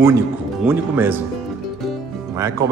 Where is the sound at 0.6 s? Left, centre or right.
Centre.